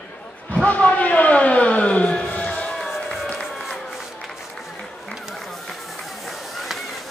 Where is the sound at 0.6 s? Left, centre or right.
Left.